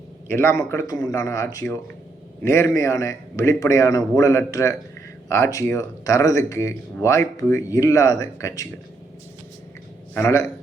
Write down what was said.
எல்லா மக்களுக்கும் உண்டான ஆட்சியோ, நேர்மையான வெளிப்படையான ஊழலற்ற ஆட்சியோ தர்றதுக்கு வாய்ப்பு இல்லாத கட்சிகள். அதனால்.